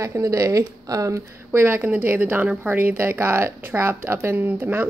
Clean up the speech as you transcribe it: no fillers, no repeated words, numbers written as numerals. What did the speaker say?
Back in the day, way back in the day, the Donner Party that got trapped up in the mountains.